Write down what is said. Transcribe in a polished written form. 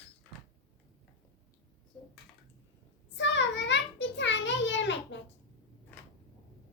Son olarak bir tane yarım ekmek.